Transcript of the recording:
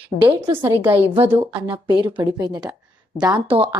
డేట్లు సరిగ్గా ఇవ్వదు అన్న పేరు పడిపోయిందట. దాంతో.